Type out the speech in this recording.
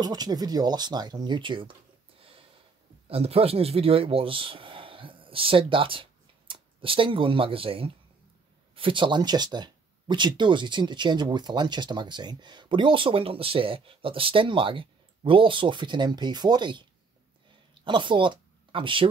Was watching a video last night on YouTube, and the person whose video it was said that the Sten gun magazine fits a Lanchester, which it does, it's interchangeable with the Lanchester magazine, but he also went on to say that the Sten mag will also fit an MP40. And I thought, I'm sure